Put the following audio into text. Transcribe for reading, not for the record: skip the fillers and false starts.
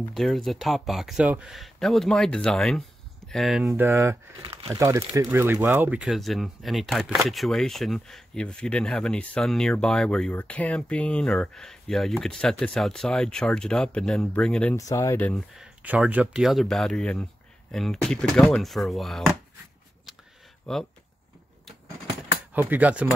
There's the Topbox. So that was my design, and I thought it fit really well because in any type of situation, if you didn't have any sun nearby where you were camping, or yeah, you could set this outside, charge it up, and then bring it inside and charge up the other battery and keep it going for a while. Well, hope you got some